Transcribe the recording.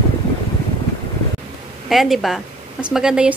Ayan, 'di ba? Mas maganda yung